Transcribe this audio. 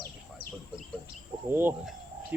ปึ้งปึ้งปึ้ง โอ้โห